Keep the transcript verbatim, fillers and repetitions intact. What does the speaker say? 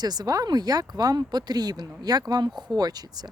З вами, як вам потрібно, як вам хочеться.